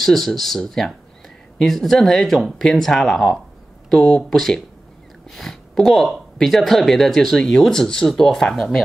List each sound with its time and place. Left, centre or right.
0.0 s speech: centre